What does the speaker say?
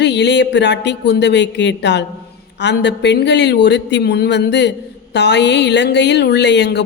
இளைய பிராட்டி குந்தவை கேட்டாள். அந்த பெண்களில் ஒருத்தி முன்வந்து, தாயே, இலங்கையில் உள்ள எங்க